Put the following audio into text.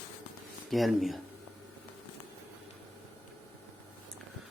Gelmiyor.